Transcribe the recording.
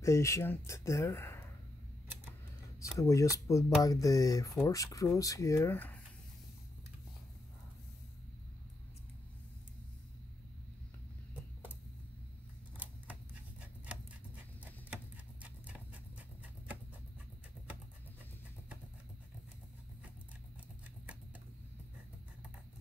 Patient there. So we just put back the 4 screws here.